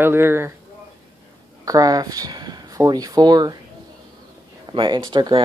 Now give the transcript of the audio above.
TylerCraft 44. My Instagram.